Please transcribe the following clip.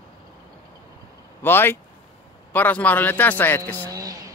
Vai paras mahdollinen tässä hetkessä?